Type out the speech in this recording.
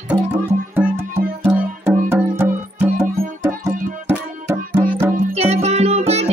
के।